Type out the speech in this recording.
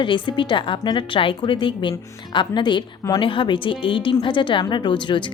রেসিপিটা আপনারা ট্রাই করে দেখবেন, আপনাদের মনে হবে যে এই ডিম ভাজাটা আমরা রোজ রোজ।